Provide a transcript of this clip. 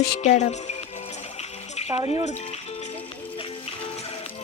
ഇഷ്ടം. പറഞ്ഞു കൊടു.